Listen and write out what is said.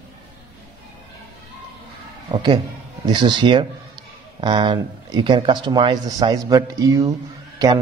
Okay, this is here, and you can customize the size, but you can.